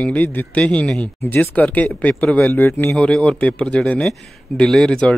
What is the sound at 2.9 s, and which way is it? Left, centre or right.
Speech, centre.